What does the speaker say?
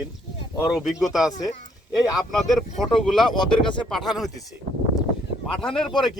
ওর অভিজ্ঞতা আছে। এই আপনাদের ফটোগুলা ওদের কাছে পাঠানো হইতেছে। পাঠানোর পরে কি?